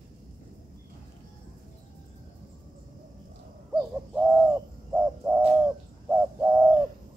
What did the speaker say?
(no speech)